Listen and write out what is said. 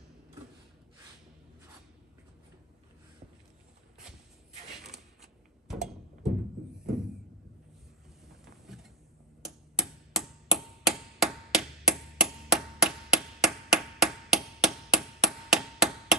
(no speech)